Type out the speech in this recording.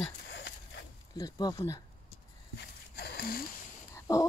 เลิศบ่พุ้นน่ะ โอ้